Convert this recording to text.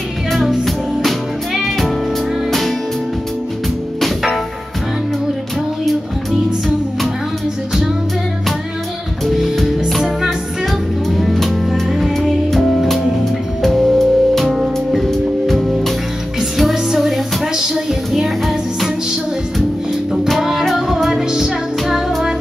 I know to know you, I need some mountains to jump in a fountain. I set myself on fire. 'Cause you're so damn special, you're near as essential as the water or the shelter or